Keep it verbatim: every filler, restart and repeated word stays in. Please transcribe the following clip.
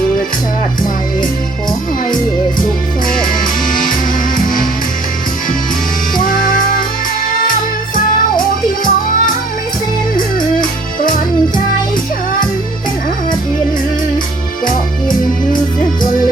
กิดชาติใหม่ขอให้สุขสม ความเศร้าที่มองไม่สิ้น กลั่นใจฉันเป็นอาจิน เกาะกินเสียจน